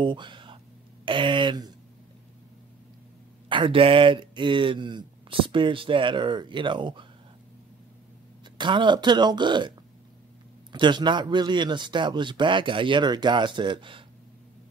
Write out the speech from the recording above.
And her dad in spirits that are, you know, kind of up to no good. There's not really an established bad guy yet, or guys that